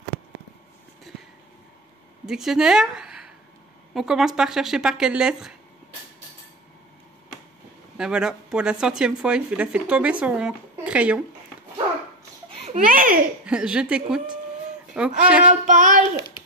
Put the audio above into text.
Dictionnaire? On commence par chercher par quelle lettre? Ben voilà, pour la centième fois, il a fait tomber son crayon. Mais Je t'écoute. On cherche. À la page.